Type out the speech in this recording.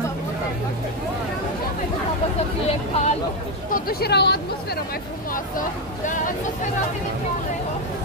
Să fie cald. Totuși era o atmosferă mai frumoasă. Atmosfera.